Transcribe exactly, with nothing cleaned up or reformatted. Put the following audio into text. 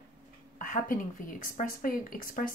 happening for you. Express for you, express.